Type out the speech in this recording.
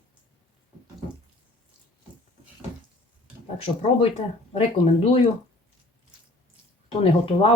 Так що пробуйте, рекомендую. Хто не готував.